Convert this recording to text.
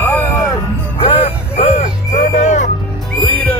Friede.